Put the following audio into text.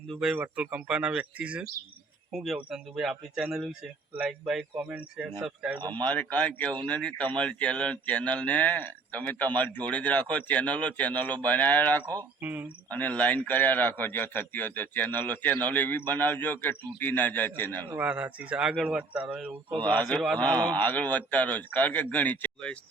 ચંદુભાઈ વર્તુળ કંપાના વ્યક્તિ છે. શું કેવું ચંદુભાઈ, આપણી ચેનલ વિશે? Like by comment share subscribe. અમારે કાંઈ કેવું નથી. તમારી ચેનલને તમે તમારી જોડે જ રાખો, ચેનલો બનાવ્યા રાખો અને લાઈન કર્યા રાખો. જ્યાં થતી હોય તો ચેનલો એવી બનાવજો કે તૂટી ના જાય ચેનલો. વાત સાચી છે. આગળ વધતા રહો એવું કોઈક આગળ આશીર્વાદ આલો. આગળ વધતા રહો, કારણ કે ઘણી ગાઈસ.